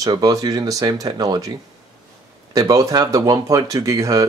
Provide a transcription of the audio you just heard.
So both using the same technology. They both have the 1.2 GHz